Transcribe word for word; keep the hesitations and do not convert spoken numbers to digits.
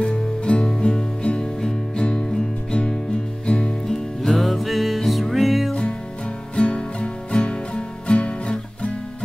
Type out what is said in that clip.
Love is real.